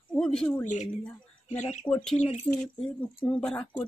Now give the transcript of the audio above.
वो भी वो ले लिया। मेरा कोठी में एक बड़ा कोठी।